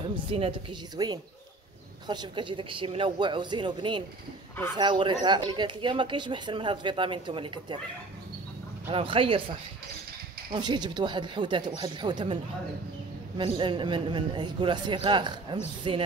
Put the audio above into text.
مزيناتو كيجي زوين، خرج كتجي داكشي منوع وزين وبنين. نزها وريتها اللي قالت لي ما كاينش محسن من هاد الفيتامين نتوما اللي كتاكلوا، راه مخير صافي. ومشيت جبت واحد الحوته من يقولها صغاغ مزينة.